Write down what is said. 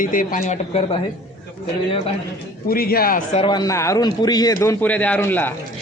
इथे पाणी वाटप करत आहे. सर्व जेवत आहे. पुरी घ्या सर्वांना. अरुण, पुरी घे, दोन पुऱ्या द्या अरुणला.